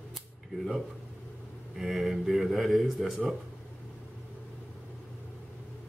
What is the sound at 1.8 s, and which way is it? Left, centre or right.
Speech, centre.